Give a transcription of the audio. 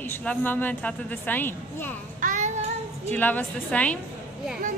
You should love Mama and Tata the same. Yeah. I love you. Do you love us the same? Yeah.